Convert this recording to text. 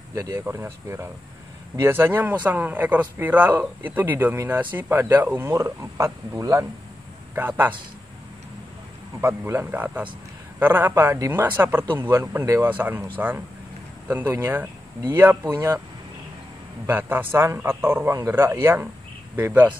Jadi ekornya spiral. Biasanya musang ekor spiral itu didominasi pada umur 4 bulan ke atas. 4 bulan ke atas. Karena apa? Di masa pertumbuhan pendewasaan musang, tentunya dia punya batasan atau ruang gerak yang bebas.